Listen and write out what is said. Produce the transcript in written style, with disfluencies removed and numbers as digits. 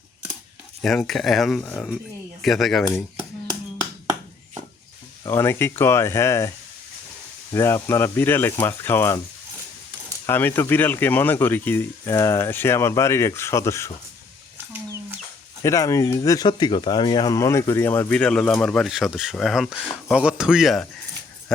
এখন এখন গেছে খাবেনি। অনেকেই কয় হ্যাঁ যে আপনারা বিড়াল এক মাছ খাওয়ান। আমি তো বিড়ালকে মনে করি কি সে আমার বাড়ির এক সদস্য। এটা আমি যে সত্যি কথা, আমি এখন মনে করি আমার বিড়াল হলো আমার বাড়ির সদস্য। এখন অগত থুইয়া।